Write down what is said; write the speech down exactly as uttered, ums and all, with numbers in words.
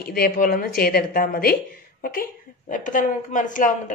ഇതേപോലെ ഒന്ന് ചെയ്തെടുത്താൽ മതി. ഓക്കെ, ഇപ്പം തന്നെ നിങ്ങൾക്ക് മനസ്സിലാവുന്നുണ്ട്.